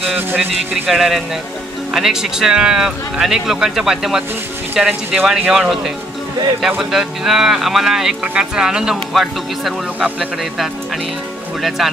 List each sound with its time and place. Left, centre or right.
0.8 s speech: centre
6.8 s speech: centre